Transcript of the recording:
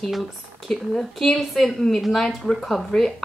Kiehl's sin Midnight Recovery.